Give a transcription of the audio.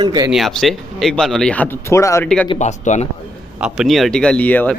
कहनी है आपसे एक बात बोले, यहाँ तो थोड़ा अर्टिगा के पास तो आना, अपनी अर्टिगा लिए है।